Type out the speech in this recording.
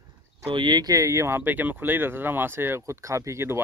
तो ये कि ये वहाँ पे क्या मैं खुला ही रहता था, वहाँ से खुद खा पी के दोबारा।